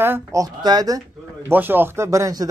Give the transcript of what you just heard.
Oq tutaydi. Boshi oqda birinchi.